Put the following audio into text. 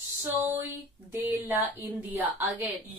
Soy de la India. Again.